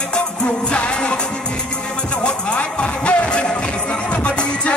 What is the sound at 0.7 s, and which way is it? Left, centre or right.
Music, left.